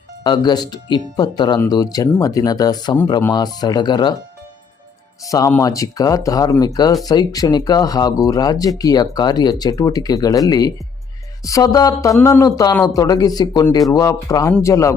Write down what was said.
August 20ರಂದು ಜನ್ಮದಿನದ ಸಂಭ್ರಮ ಸಡಗರ. ಸಾಮಾಜಿಕ, ಧಾರ್ಮಿಕ, ಶೈಕ್ಷಣಿಕ ಹಾಗೂ ರಾಜಕೀಯ ಕಾರ್ಯ ಚಟುವಟಿಕೆಗಳಲ್ಲಿ ಸದಾ ತನ್ನನ್ನು ತಾನು ತೊಡಗಿಸಿಕೊಂಡಿರುವ ಪ್ರಾಂಜಲ.